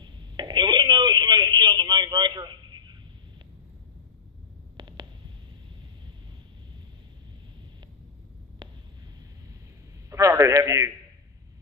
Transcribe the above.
Do we know if somebody killed the main breaker? Affirmative, have you?